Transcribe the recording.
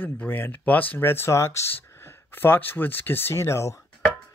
Brand, Boston Red Sox, Foxwoods Casino.